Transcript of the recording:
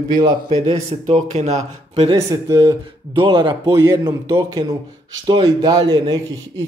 Bila 50 tokena, 50 dolara po jednom tokenu, što i dalje nekih.